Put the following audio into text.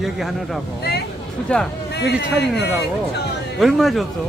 여기 하느라고. 네. 투자 여기 차리느라고 그렇죠. 네. 얼마 줬어?